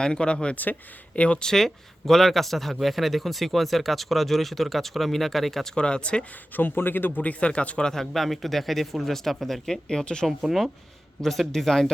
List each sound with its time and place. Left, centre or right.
0.0 s speech: left
0.5 s speech: left
1.1 s speech: left
1.4 s a man's voice: centre
5.7 s speech: left
6.6 s a man's voice: left
7.2 s speech: left
7.8 s a man's voice: centre
8.1 s speech: centre
9.9 s speech: centre
11.2 s a man's voice: centre